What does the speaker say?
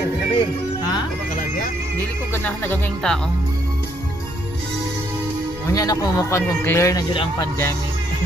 Ha? Dili ko ganahan nagangayong tao. Unya na kumukuan kung clear na jud ang pandemic.